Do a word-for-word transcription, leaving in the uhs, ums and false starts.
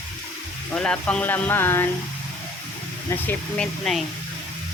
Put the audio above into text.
Wala pang laman. Na shipment na eh.